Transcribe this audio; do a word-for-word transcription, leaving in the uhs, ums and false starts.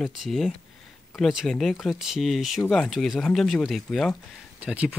클러치, 클러치가 있는데 클러치 shoe가 안쪽에서 삼 점식으로 되어 있고요. 자, diff.